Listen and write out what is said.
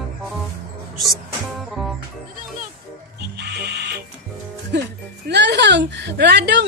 Dudong, look. Lolong, Radong.